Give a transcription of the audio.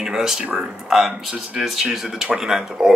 University room. So today is Tuesday the 29th of